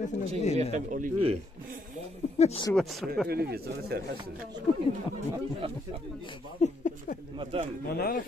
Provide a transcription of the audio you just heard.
Olivier. Olivier, Ḥasan. Madame. ما نعرف.